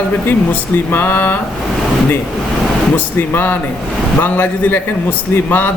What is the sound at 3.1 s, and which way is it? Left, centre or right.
Speech, left.